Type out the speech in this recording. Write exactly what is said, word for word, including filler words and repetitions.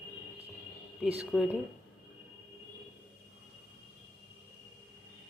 Piece করে নিই।